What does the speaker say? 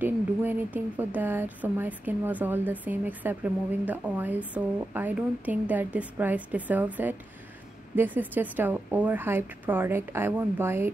Didn't do anything for that, so my skin was all the same except removing the oil. So I don't think that this price deserves it. This is just a overhyped product. I won't buy it.